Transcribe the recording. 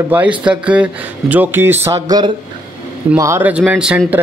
22 तक, जो कि सागर महार रेजिमेंट सेंटर।